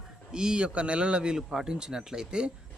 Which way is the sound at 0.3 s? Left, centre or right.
Centre.